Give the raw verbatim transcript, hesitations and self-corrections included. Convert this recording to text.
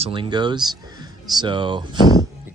Goes. So.